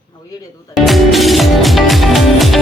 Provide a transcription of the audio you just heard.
Video.